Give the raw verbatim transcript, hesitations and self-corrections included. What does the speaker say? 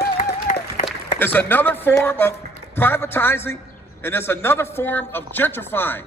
It's another form of privatizing, and it's another form of gentrifying.